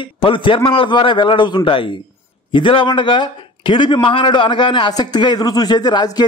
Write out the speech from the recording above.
పలు తీర్మానాల ద్వారా వెల్లడవుతుంటాయి. ఇదిలా ఉండగా టీడీపీ మహానాడు అనగానే ఆసక్తిగా ఎదురుచూసేది రాజకీయ.